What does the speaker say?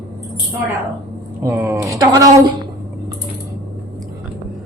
তোমার টাকা দাও। টাকা দাও।